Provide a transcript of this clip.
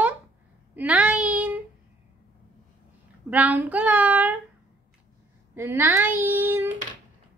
9. Brown color, 9.